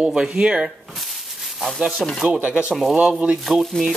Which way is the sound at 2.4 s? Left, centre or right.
Right.